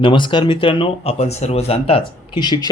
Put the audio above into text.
नमस्कार मित्रांनो, आपण सर्व जाणताच की शिक्षण.